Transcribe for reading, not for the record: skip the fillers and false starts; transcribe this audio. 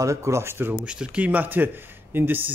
Quraşdırılmışdır. Qiyməti indi siz